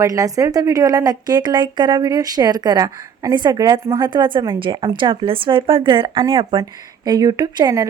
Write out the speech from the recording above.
आवडला असेल तर व्हिडिओला नक्की एक लाईक करा, व्हिडिओ शेअर करा आणि सगळ्यात महत्त्वाचं म्हणजे आमच्या आपलं स्वयंपाकघर आणि आपण या यूट्यूब चॅनल.